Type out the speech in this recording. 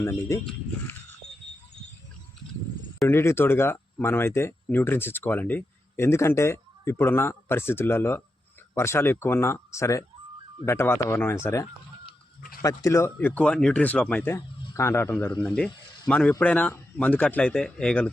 ఇది రెండింటికి తోడుగా మనమైతే న్యూట్రియన్స్ ఇచ్చుకోవాలండి. ఎందుకంటే ఇప్పుడున్న పరిస్థితులలో వర్షాలు ఎక్కువ ఉన్నా సరే, బెట్ట వాతావరణం అయినా సరే, పత్తిలో ఎక్కువ న్యూట్రియన్స్ లోపం అయితే కానరావటం జరుగుతుందండి. మనం ఎప్పుడైనా మందు కట్టలు అయితే వేయగలుగుతాం.